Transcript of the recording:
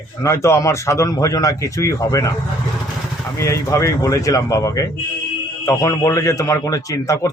নয়তো আমার সাধন ভজনা কিছুই হবে না। আমি এইভাবেই বলেছিলাম বাবাকে। তখন বললো যে তোমার কোনো চিন্তা করতে